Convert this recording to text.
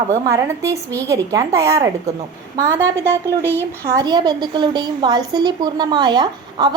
മരണത്തെ സ്വീകരിക്കാൻ തയ്യാറെടുക്കുന്നു. മാതാപിതാക്കളുടെയും ഭാര്യാബന്ധുക്കളുടെയും വാത്സല്യപൂർണമായ.